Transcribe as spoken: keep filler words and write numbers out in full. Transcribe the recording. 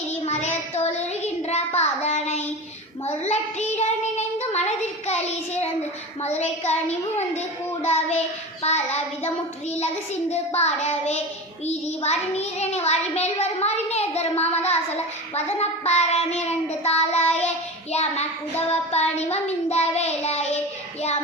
மறையத்தோளுகின்ற பாதனை மருளற்றிட நினைந்து மனதிற்களி சிறந்து மதுரை கனிவு வந்து கூடவே பல விதமுற்றி லகு சிந்து பாடவே வீதி வாரி நீரினை வாரி மேல் வருமாறி நேதர் மாமதாசல வதனப்பர நிரண்டு தாளாயே யம குதவ பணிவம் இந்த வேலையே. யம.